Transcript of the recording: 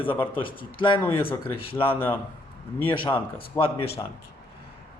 Zawartości tlenu jest określana mieszanka, skład mieszanki.